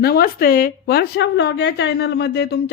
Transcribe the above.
नमस्ते, वर्षा vlog या चॅनलमध्ये तुमच्या.